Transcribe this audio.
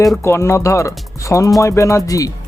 এর কর্ণধার সন্ময় ব্যানার্জি।